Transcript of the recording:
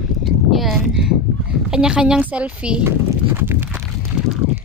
Yan. Kanya-kanyang selfie.